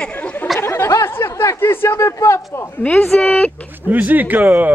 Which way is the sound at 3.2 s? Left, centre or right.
Left.